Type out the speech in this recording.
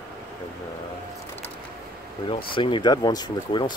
And we don't see any dead ones from the, we don't.